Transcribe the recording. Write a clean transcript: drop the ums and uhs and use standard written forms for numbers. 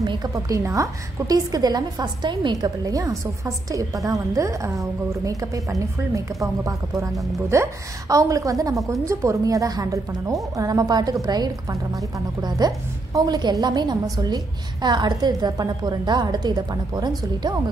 Makeup அப்படின்னா குட்டீஸ்க்கு இது எல்லாமே first time makeup இல்லையா? ஸோ ஃபஸ்ட்டு இப்போ தான் வந்து அவங்க ஒரு மேக்கப்பே பண்ணி ஃபுல் மேக்கப் அவங்க பார்க்க போகிறாங்கங்கும்போது அவங்களுக்கு வந்து நம்ம கொஞ்சம் பொறுமையாக தான் ஹேண்டில் பண்ணணும். நம்ம பாட்டுக்கு ப்ரைடுக்கு பண்ணுற மாதிரி பண்ணக்கூடாது. அவங்களுக்கு எல்லாமே நம்ம சொல்லி அடுத்து இதை பண்ண போகிறேன்டா, அடுத்து இதை பண்ண போகிறேன்னு சொல்லிட்டு அவங்க.